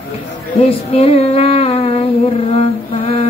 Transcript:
Bismillahirrahmanirrahim.